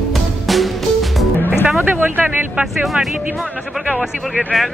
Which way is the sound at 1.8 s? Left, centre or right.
Right.